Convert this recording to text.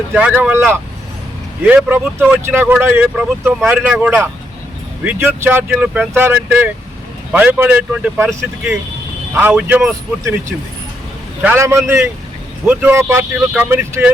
త్యాగం వల్ల ఏ ప్రభుత్వం వచ్చినా కూడా, ఏ ప్రభుత్వం మారినా కూడా విద్యుత్ ఛార్జీలను పెంచాలంటే భయపడేటువంటి పరిస్థితికి ఆ ఉద్యమం స్ఫూర్తినిచ్చింది. చాలామంది బూర్జువా పార్టీలు, కమ్యూనిస్టులు.